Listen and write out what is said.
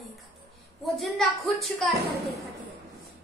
नहीं खाती, वो जिंदा खुद शिकार करके खाती है।